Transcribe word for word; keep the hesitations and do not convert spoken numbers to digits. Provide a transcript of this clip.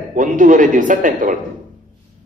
ಒಂದೂವರೆ ದಿವಸ ಟೈಮ್ ತಗೊಳುತ್ತೆ.